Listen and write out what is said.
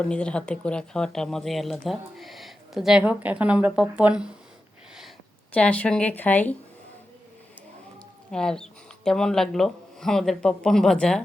নিজের হাতে করে খাওয়াটা মজাই আলাদা। তো যাই হোক, এখন আমরা পপকর্ন চায়ের সঙ্গে খাই। আর কেমন লাগলো আমাদের পপকর্ন ভাজা?